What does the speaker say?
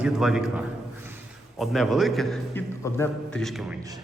Є два вікна. Одне велике і одне трішки менше.